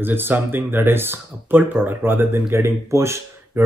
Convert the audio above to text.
It's something that is a pull product rather than getting push. Your